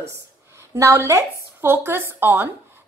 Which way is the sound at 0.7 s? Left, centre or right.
Right.